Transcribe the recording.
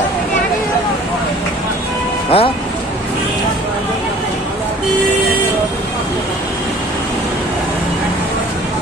হ্যাঁ।